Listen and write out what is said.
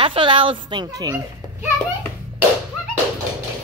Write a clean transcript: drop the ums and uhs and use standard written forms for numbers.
That's what I was thinking. Kevin? Kevin?